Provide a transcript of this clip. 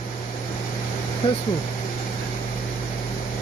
회수.